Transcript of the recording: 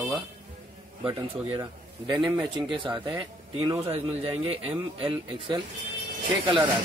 हुआ, बटन्स वगैरह denim matching के साथ है। तीनों साइज मिल जाएंगे, M L XL, 6 colour आते।